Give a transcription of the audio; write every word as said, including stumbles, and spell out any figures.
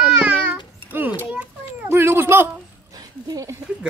Mm. Uy, inubos mo!